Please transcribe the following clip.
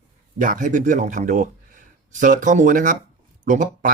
อยากให้เพื่อนๆลองทำดู search ข้อมูลนะครับ หลวงพ่อป